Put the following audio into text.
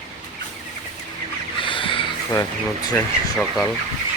তো এখন হচ্ছে সকাল।